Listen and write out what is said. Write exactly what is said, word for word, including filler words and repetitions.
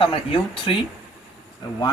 তার মানে you three one.